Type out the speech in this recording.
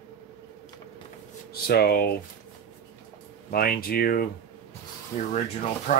So, mind you, the original price.